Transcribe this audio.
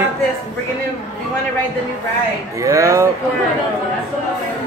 This, we want to ride the new ride. Yep.